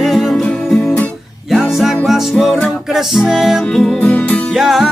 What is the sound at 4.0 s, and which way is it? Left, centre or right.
Music, left.